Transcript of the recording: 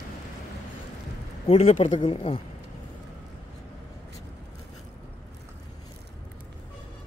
കൂടിന്റെ പുറത്തേക്ക്. ആ.